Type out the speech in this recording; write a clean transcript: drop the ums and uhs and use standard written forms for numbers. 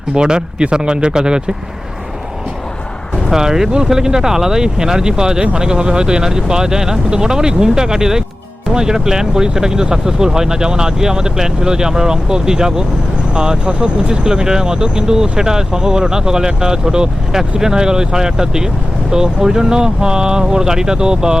Border কিষানগঞ্জের কাছাকাছি। Red Bull খেলে কিন্তু একটা আলাদাই এনার্জি পাওয়া যায়। অনেকে ভাবে হয়তো এনার্জি পাওয়া যায় না, কিন্তু মোটামুটি ঘুমটা কাটিয়ে দেয়। সময় যেটা প্ল্যান করি সেটা কিন্তু সাকসেসফুল হয় না। যেমন আজকে আমাদের প্ল্যান ছিল যে আমরা রংপো অবধি যাবো, 625 কিলোমিটারের মতো, কিন্তু সেটা সম্ভব হলো না। সকালে একটা ছোটো অ্যাক্সিডেন্ট হয়ে গেল ওই 8:30টার দিকে। তো ওই জন্য ওর গাড়িটা তো